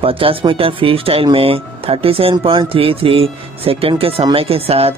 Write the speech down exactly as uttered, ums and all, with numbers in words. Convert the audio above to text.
पचास metre free style में सैंतीस पॉइंट तीन तीन सेकंड के समय के साथ।